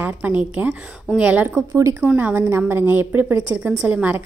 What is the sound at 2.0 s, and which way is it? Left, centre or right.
Speech, right.